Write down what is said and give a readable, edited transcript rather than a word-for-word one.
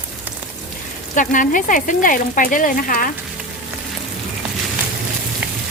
จากนั้นให้ใส่เส้นใหญ่ลงไปได้เลยนะคะ